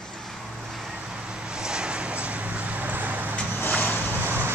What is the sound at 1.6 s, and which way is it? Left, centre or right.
Vehicle, centre.